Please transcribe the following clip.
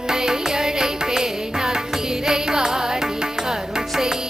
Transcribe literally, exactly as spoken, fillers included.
அழைப்பேன் நான் இறைவா நீ அருள் செய்.